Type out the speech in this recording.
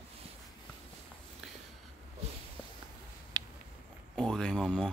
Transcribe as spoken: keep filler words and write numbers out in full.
Ovdje imamo.